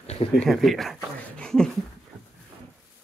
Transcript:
I have here.